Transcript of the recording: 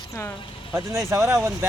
15,000 ಒಂದು.